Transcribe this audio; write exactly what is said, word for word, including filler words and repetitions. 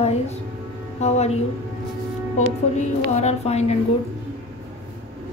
Guys, how are you? Hopefully you are all fine and good.